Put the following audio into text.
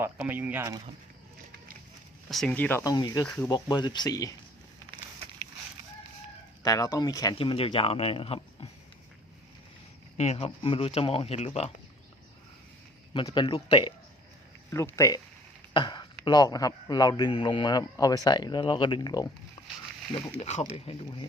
อดก็ไม่ยุ่งยากนะครับ สิ่งที่เราต้องมีก็คือบล็อกเบอร์14แต่เราต้องมีแขนที่มันยาวๆหน่อยนะครับ นี่ครับ ไม่รู้จะมองเห็นหรือเปล่า มันจะเป็นลูกเตะ ลอกนะครับ เราดึงลงมาครับ เอาไปใส่แล้วเราก็ดึงลง เดี๋ยวผมจะเข้าไปให้ดูให้